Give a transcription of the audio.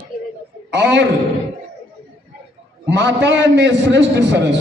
और माताओं में श्रेष्ठ सरस्वती।